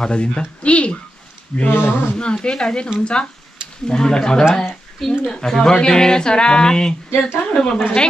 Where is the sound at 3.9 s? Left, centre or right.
Centre.